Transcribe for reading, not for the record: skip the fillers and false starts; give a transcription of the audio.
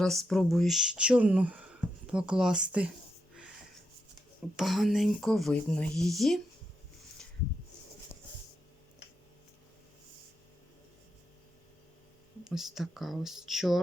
Зараз спробую ще чорну покласти. Поганенько видно її. Ось така ось чорна.